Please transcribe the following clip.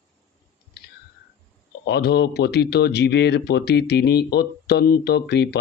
অধঃপতিত জীবের প্রতি তিনি অত্যন্ত কৃপা।